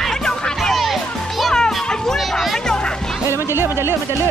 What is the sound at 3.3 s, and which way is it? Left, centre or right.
Music, right.